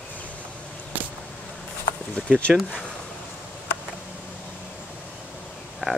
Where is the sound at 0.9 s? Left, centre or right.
Right.